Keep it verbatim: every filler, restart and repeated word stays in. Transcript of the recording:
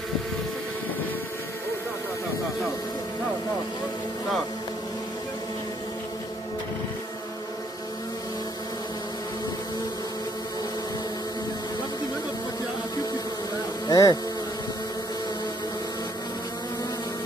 Sawa sawa. Sawa. Eh.